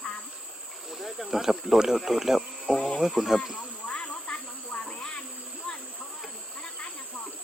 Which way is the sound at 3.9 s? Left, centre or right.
Left.